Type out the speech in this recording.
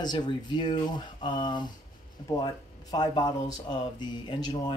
As a review, I bought 5 bottles of the engine oil.